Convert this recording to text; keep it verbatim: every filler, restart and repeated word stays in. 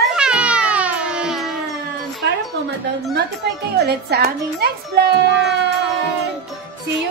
Para po ma-notify kayo ulit sa aming next vlog. See you.